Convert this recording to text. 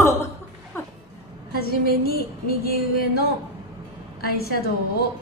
はじめに右上のアイシャドウを。